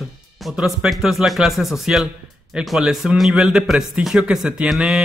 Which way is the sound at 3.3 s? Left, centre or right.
Centre.